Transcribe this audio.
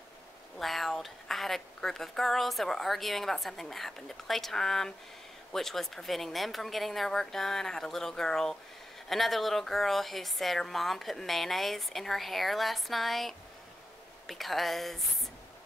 Loud. I had a group of girls that were arguing about something that happened at playtime, which was preventing them from getting their work done. I had a little girl, another little girl who said her mom put mayonnaise in her hair last night because